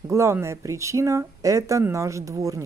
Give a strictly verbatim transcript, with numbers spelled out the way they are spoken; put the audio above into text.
Главная причина – это наш дворник.